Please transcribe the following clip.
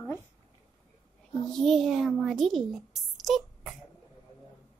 और ये है हमारी लिपस्टिक।